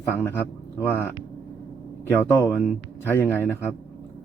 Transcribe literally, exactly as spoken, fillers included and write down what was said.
ฟังนะครับ ว่า เกียร์ออโต้มันใช้ยังไงนะครับ